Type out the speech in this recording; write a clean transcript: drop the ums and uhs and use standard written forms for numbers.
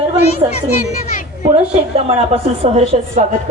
सर्वांचंच मी पुनश्च एकदा मनापासून सहर्ष स्वागत.